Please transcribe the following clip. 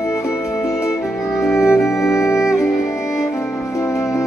(no speech)